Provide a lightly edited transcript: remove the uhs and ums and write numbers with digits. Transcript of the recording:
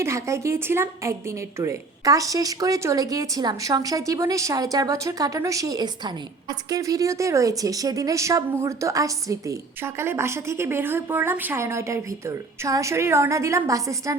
ঢাকায় গিয়েছিলাম একদিনের ট্যুরে। কাজ শেষ করে চলে গিয়েছিলাম সংসার জীবনের 4.5 বছর কাটানো সেই স্থানে। আজকের ভিডিওতে রয়েছে সেদিনের সব মুহূর্ত আর স্মৃতি। সকালে বাসা থেকে বের হয়ে পড়লাম 9:30টার ভিতর। সরাসরি রওনা দিলাম বাস স্ট্যান্ড।